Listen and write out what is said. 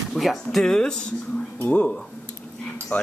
We got this. Ooh.